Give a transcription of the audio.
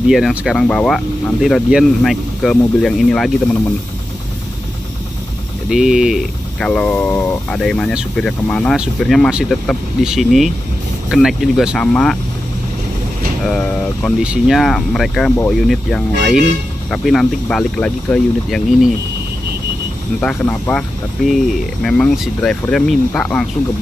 Dian yang sekarang bawa, nanti Radian naik ke mobil yang ini lagi teman-teman. Jadi kalau ada yang nanya supirnya kemana, supirnya masih tetap di sini, keneknya juga sama. Kondisinya mereka bawa unit yang lain, tapi nanti balik lagi ke unit yang ini. Entah kenapa, tapi memang si drivernya minta langsung ke